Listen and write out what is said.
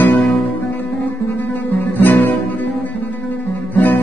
(no speech)